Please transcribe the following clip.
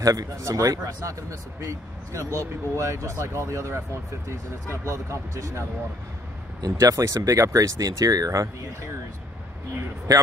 Heavy, some weight. It's not going to miss a beat. It's going to blow people away, just like all the other F-150s, and it's going to blow the competition out of the water. And definitely some big upgrades to the interior, huh? The interior is beautiful. Here,